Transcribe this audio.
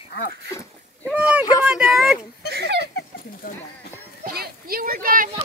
Ouch. Come on, come on, Derek. You were good.